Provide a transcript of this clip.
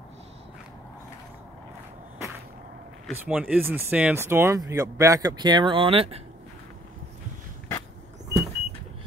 This one is in Sandstorm. You got backup camera on it.